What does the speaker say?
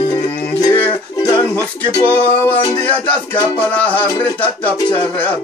Dan muskipo wandia taskapala harrita tapchara.